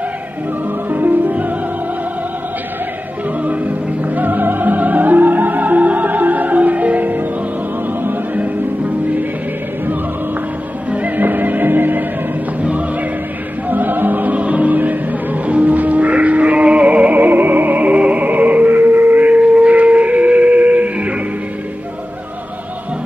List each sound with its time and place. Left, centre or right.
0.8 s music: right
3.4 s music: right
10.9 s music: right
13.7 s music: right